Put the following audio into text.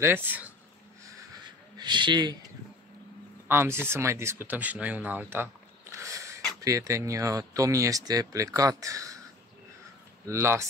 Și am zis să mai discutăm și noi una alta. Prieteni, Tomi este plecat la